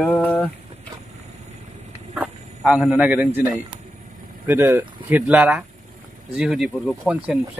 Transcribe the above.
आं होननो नागिरदों दिनै गोदो हिटलारा जिहुदिफोरखौ।